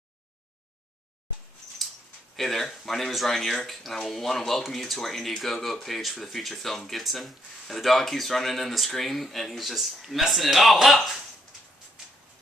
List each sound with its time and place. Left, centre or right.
2.3 s speech: centre